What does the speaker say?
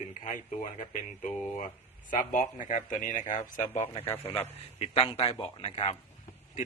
สินค้าอีกตัวนะครับเป็นตัว sub box นะครับตัวนี้นะครับ sub box นะครับสำหรับติดตั้งใต้เบาะนะครับ ติด